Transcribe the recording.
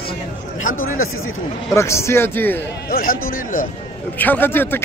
الحمد لله سي زيتون. راك شتي هادي؟ الحمد لله. بشحال غادي يعطيك؟